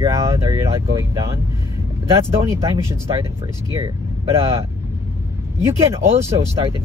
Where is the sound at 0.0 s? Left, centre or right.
Centre.